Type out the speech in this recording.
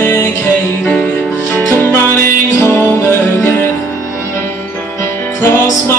Katie, come running home again. Cross my